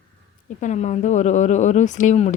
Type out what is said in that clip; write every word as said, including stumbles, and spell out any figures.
இப்போ நம்ம வந்து ஒரு ஒரு ஒரு ஸ்லீவ் முடி.